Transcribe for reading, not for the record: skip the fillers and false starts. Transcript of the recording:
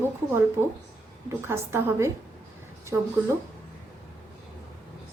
খুব অল্প, একটু খাস্তা হবে চপগুলো।